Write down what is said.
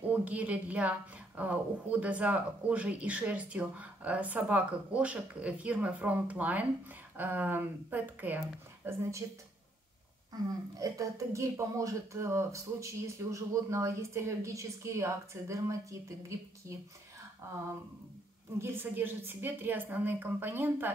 О геле для ухода за кожей и шерстью собак и кошек фирмы Frontline PetCare. Значит, этот гель поможет в случае, если у животного есть аллергические реакции, дерматиты, грибки. Гель содержит в себе три основные компонента.